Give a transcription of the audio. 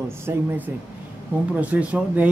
6 meses, un proceso de